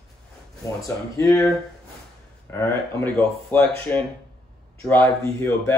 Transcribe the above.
Once I'm here, all right, I'm gonna go flexion, drive the heel back.